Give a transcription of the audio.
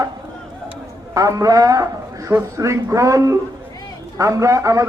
আমরা সুশৃঙ্খল, আমরা আমাদের।